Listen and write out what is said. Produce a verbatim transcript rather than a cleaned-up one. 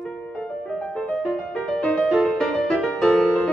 (no speech)